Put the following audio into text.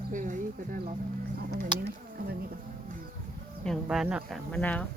เออ อี้ก็ได้เหรอ เอาแบบนี้ไหม เอาแบบนี้ก่อน อย่างบานเนาะ มะนาว